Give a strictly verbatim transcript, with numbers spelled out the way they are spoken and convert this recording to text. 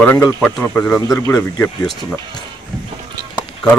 వరంగల్ పట్టణ ప్రజలందరికీ కూడా విజ్ఞప్తి చేస్తున్నా.